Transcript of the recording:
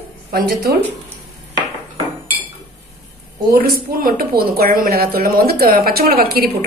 மஞ்சத்தூள் ஒரு ஸ்பூன் மட்டும் போதும். குழம்பு மிளகாத்தூள் நம்ம வந்து பச்சை மிளகாய் கீரி போட்டு.